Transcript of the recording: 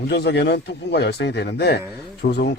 운전석에는 통풍과 열선이 되는데 조수석은.